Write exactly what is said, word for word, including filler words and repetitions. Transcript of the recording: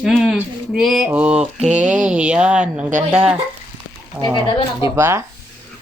Hmm. Di. Okay, yan. Ang ganda. Oh, di ba?